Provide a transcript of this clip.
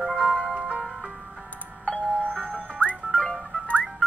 (no speech)